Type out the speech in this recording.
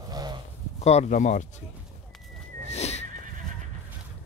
Karda Marci.